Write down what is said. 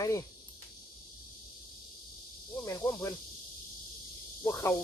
นี่ โอ้แม่นความเพิ่น ว่าเขา